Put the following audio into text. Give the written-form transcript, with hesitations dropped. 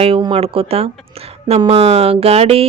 Drive ಮಾಡ್ಕೋತಾ ನಮ್ಮ ಗಾಡಿ.